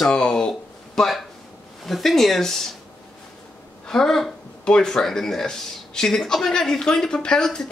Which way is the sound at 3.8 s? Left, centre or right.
Centre.